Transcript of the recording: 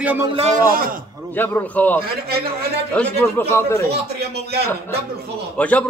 يا مولانا. جبر الخواطر. أنا اجبر بخاطري. الخواطر يا مولانا، جبر الخواطر. وجبر.